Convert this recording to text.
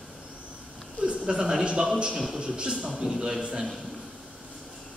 Tu jest pokazana liczba uczniów, którzy przystąpili do egzaminu.